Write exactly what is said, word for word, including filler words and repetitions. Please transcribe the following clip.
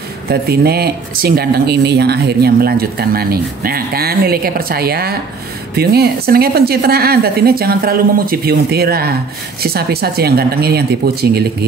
Dadine sing ganteng ini yang akhirnya melanjutkan maning. Nah kan miliknya percaya. Biungnya senengnya pencitraan, dadine jangan terlalu memuji Biung Dira. Si sapi saja yang ganteng ini yang dipuji ngilik.